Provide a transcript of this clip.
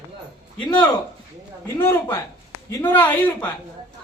200, 200 ರೂಪಾಯಿ, 205 ರೂಪಾಯಿ.